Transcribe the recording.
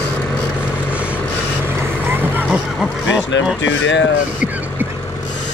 Fish number 2 down.